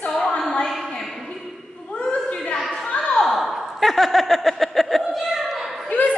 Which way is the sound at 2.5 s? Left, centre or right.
Centre.